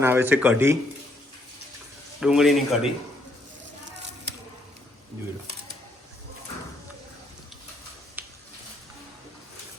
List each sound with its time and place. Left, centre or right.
0.0 s speech: centre
2.2 s speech: centre
8.2 s a sound: centre